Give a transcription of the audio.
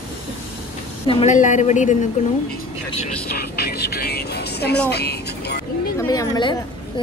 നമ്മളെല്ലാവരും ഇവിടെ ഇരുന്നിക്കണു. അപ്പൊ നമ്മള്.